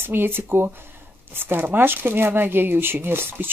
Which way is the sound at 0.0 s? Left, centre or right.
Right.